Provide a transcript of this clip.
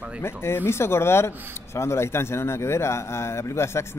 Me hizo acordar, salvando la distancia, no nada que ver, a la película de Zack.